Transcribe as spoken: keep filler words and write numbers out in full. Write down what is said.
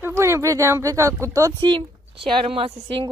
Pe bune, prieteni, am plecat cu toții și a rămas singur.